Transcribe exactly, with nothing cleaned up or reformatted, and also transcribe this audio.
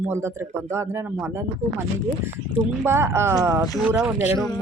ಹೊಲದ ಹತ್ರಕ್ಕೆ ಬಂದು, ಅಂದರೆ ನಮ್ಮ ಹೊಲಕ್ಕೂ ಮನೆಗೂ ತುಂಬ ದೂರ, ಒಂದೆರಡು.